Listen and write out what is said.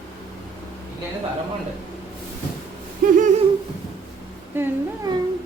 ഇല്ല, അതിന് സ്ഥലം വേണ്ടേ? എന്താ?